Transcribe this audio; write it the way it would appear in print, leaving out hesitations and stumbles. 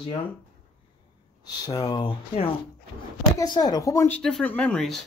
Young. So, you know, like I said, a whole bunch of different memories.